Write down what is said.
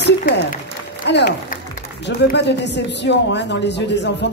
Super. Alors, je veux pas de déception, hein, dans les yeux des enfants.